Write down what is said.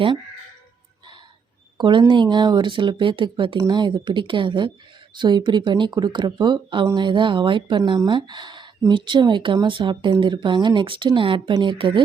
குழந்தைங்க ஒரு சில பேர்த்துக்கு பார்த்திங்கன்னா இது பிடிக்காது. ஸோ இப்படி பண்ணி கொடுக்குறப்போ அவங்க இதை அவாய்ட் பண்ணாமல் மிச்சம் வைக்காமல் சாப்பிட்டு இருந்திருப்பாங்க. நெக்ஸ்ட்டு நான் ஆட் பண்ணியிருக்கிறது.